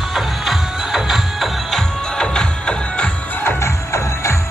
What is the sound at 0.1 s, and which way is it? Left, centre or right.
Music, centre.